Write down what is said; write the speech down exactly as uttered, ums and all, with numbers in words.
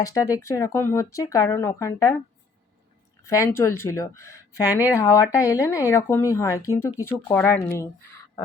গ্যাসটা দেখছো এরকম হচ্ছে, কারণ ওখানটা ফ্যান চলছিল, ফ্যানের হাওয়াটা এলে না এরকমই হয়, কিন্তু কিছু করার নেই।